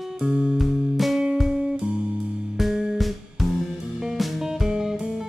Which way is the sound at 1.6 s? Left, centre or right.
Centre.